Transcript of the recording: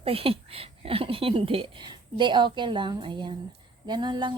Hindi. Hindi, okay lang. Ayan. Ganon lang.